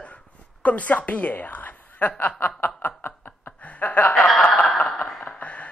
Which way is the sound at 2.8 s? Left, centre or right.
Left.